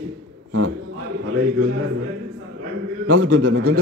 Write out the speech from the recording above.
Ha. Parayı gönderme. Nasıl gönderme? Gönder.